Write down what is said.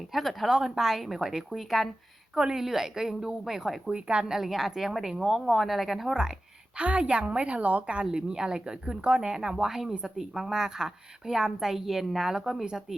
ถ้าเกิดทะเลาะกันไปไม่ค่อยได้คุยกัน ก็เรื่อยๆก็ยังดูไม่ค่อยคุยกันอะไรเงี้ยอาจจะยังไม่ได้ง้องอนอะไรกันเท่าไหร่ ถ้ายังไม่ทะเลาะกันหรือมีอะไรเกิดขึ้นก็แนะนำว่าให้มีสติมากๆค่ะ พยายามใจเย็นนะ แล้วก็มีสติ